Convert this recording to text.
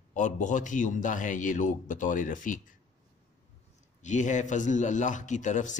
और बहुत ही उम्दा हैं ये लोग बतौर रफ़ीक। ये है फ़ज़ल अल्लाह की तरफ।